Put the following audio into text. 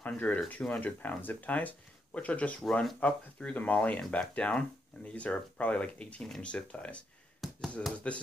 100 or 200 pound zip ties, which are just run up through the MOLLE and back down. And these are probably like 18-inch zip ties. This